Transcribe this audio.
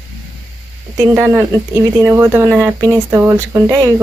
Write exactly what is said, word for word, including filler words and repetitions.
తింటాను, ఇవి తినబోతామన్న హ్యాపీనెస్తో పోల్చుకుంటే ఇవి.